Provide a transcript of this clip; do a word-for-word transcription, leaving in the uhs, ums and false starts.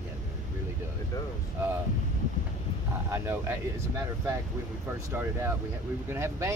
Heather. It really does. It does. Um, I, I know. As a matter of fact, when we first started out, we had, we were gonna have a band.